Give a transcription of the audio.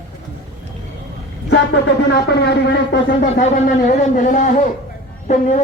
ज्या पद्धतीने आपण या ठिकाणी तहसीलदार साहेबांना निवेदन दिलेलं आहे, ते निवेदन.